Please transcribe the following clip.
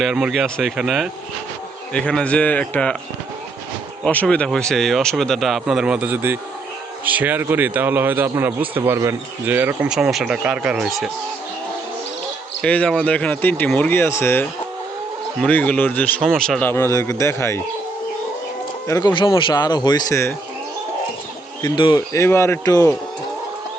Layer মুরগি আছে এখানে। এখানে যে একটা অসুবিধা হয়েছে, এই অসুবিধাটা আপনাদের মধ্যে যদি শেয়ার করি তাহলে হয়তো আপনারা বুঝতে পারবেন যে এরকম সমস্যাটা কার কার হয়েছে। এই যে আমাদের এখানে তিনটি মুরগি আছে, মুরগিগুলোর যে সমস্যাটা আপনাদেরকে দেখাই, এরকম সমস্যা আরও হয়েছে, কিন্তু এবার একটু।